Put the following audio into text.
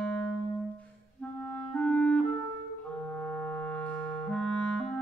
(no speech)